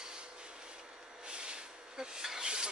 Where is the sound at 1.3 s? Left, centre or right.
Right.